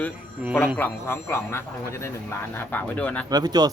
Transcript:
คนละกล่องสองกล่องนะผมก็จะได้1 ล้านนะครับฝากไว้ด้วยนะ แล้วพี่โจ